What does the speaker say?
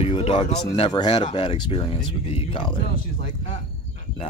You a dog that's never had a bad experience with the eCollar. She's like, ah. Now,